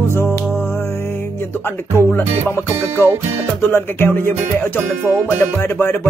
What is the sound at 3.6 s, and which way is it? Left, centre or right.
Music, left.